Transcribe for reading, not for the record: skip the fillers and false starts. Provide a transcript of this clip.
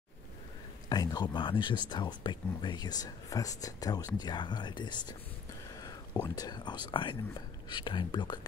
Ein romanisches Taufbecken, welches fast 1000 Jahre alt ist und aus einem Steinblock.